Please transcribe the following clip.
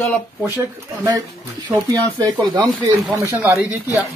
पोषक हमें शोपियां से, कुलगाम से इंफॉर्मेशन आ रही थी कि।